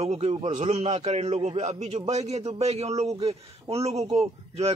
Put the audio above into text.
लोगों के ऊपर जुल्म ना करें। इन लोगों पे अभी जो बह गए तो बह गए, उन लोगों को जो है।